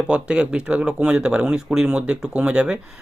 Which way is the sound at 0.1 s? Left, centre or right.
Right.